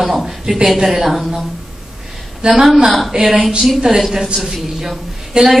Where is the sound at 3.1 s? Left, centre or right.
Right.